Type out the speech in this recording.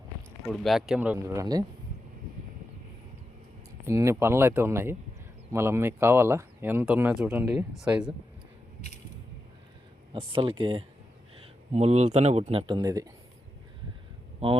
ఇప్పుడు back camera చూడండి, ఇన్ని పనులు అయితే ఉన్నాయి. మళ్ళీ మీకు కావాలా ఎంత ఉన్నాయో చూడండి సైజు. అస్సలకి ముళ్ళతోనే పుట్టినట్టుంది ఇది. మామూలు.